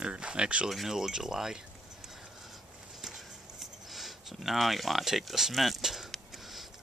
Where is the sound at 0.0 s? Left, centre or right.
Right.